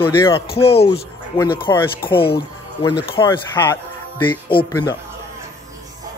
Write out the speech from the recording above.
So they are closed when the car is cold. When the car is hot, they open up.